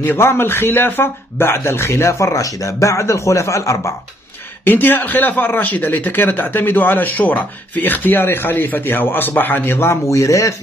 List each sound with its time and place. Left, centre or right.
0.0 s speech: left
4.6 s speech: left